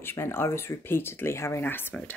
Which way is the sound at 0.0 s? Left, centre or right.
Left.